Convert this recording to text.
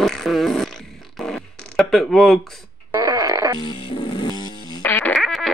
Yep, it works.